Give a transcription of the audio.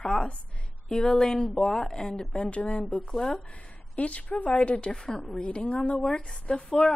Cross, Eva-Lane Bois, and Benjamin Buchloh each provide a different reading on the works. The four